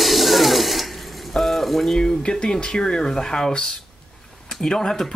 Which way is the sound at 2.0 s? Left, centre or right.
Centre.